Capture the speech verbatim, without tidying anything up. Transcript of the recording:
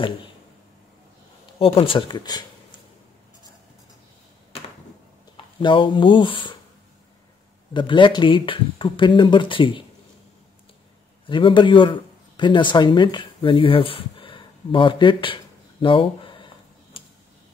L. Open circuit. Now move the black lead to pin number three. Remember your pin assignment when you have marked it. Now